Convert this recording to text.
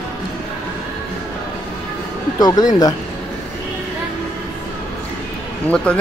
Uite o oglindă.